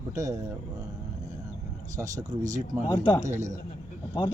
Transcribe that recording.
ಬಿಟ್ಟೆ ಶಾಸಕರು ವಿಸಿಟ್ ಮಾಡಿ ಅಂತ ಹೇಳಿದ್ದಾರೆ.